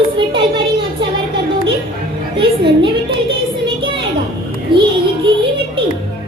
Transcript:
उस विट्ठल पर ही न्यौछावर कर दोगे तो इस नन्हे विट्ठल के हिस्से में क्या आएगा? ये गीली मिट्टी।